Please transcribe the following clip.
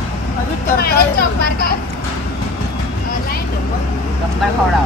હજુ તરતા. ચોપાર કર. ગબ્બર ખવડાવો.